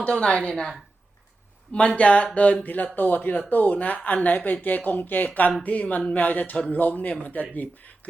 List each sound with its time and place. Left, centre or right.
0.0 s a woman's voice: centre
1.7 s speech: left